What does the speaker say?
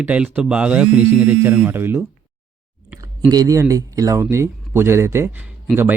టైల్స్తో బాగా ఫినిషింగ్ అయితే ఇచ్చారనమాట వీళ్ళు. ఇంకా ఇది అండి, ఇలా ఉంది పూజ గది అయితే. ఇంకా బయట.